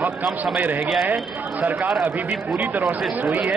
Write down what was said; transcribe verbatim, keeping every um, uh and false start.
बहुत कम समय रह गया है। सरकार अभी भी पूरी तरह से सोई है।